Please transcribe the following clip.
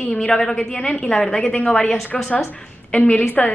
Y miro a ver lo que tienen y la verdad que tengo varias cosas en mi lista de